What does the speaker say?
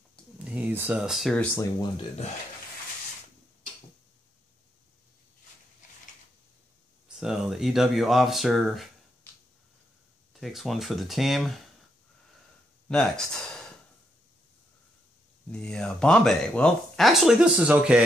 He's seriously wounded. So the EW officer takes one for the team. Next, the Bombay. Well, actually, this is okay.